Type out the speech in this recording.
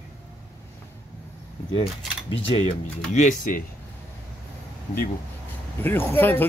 이게 미제예요, 미제. USA. 미국. 요즘 국산이 더.